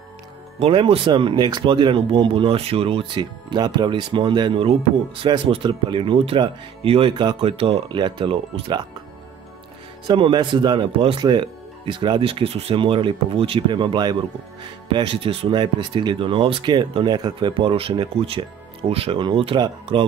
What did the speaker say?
Golemu sam neeksplodiranu bombu nosio u ruci. Napravili smo onda jednu rupu, sve smo strpali unutra i joj kako je to ljetelo u zrak. Samo mesec dana posle iz Gradiške su se morali povući prema Bleiburgu. Pešice su najpre stigli do Novske, do nekakve porušene kuće. Ušao je unutra, krov.